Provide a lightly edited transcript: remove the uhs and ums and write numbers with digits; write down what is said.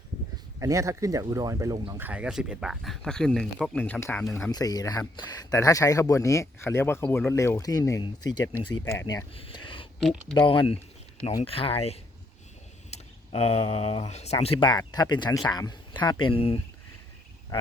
อันเนี้ยถ้าขึ้นจากอุดรไปลงหนองคายก็ 11 บาทนะถ้าขึ้น1พวก133 134นะครับ แต่ถ้าใช้ขบวนนี้เขาเรียกว่าขบวนรถเร็วที่ 147 148 เนี่ย อุดรหนองคาย30 บาท ถ้าเป็นชั้น 3 ถ้าเป็น